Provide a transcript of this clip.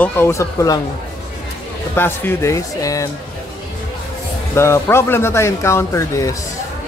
Kausap ko lang the past few days, and the problem that I encountered is